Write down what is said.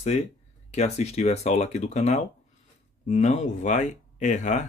Você que assistiu essa aula aqui do canal não vai errar.